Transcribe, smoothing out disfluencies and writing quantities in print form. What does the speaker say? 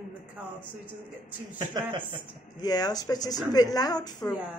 In the car so he doesn't get too stressed. Yeah, I suppose it's a bit loud for